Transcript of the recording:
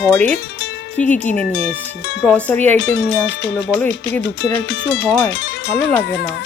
ঘরের কী কী কিনে নিয়ে এসেছি, গ্রসারি আইটেম নিয়ে আসতে হলো। বলো, এর থেকে দুঃখের আর কিছু হয়? ভালো লাগে না।